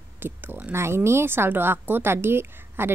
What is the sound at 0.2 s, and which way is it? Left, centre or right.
A woman's voice, right.